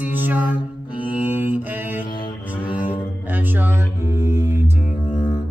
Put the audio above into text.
C sharp, E, A, G, F sharp, E, D.